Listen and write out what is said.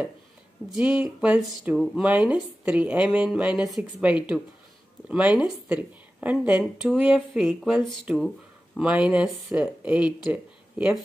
G equals to minus 3, I mean minus 6 by 2, minus 3, and then 2f equals to minus 8, f.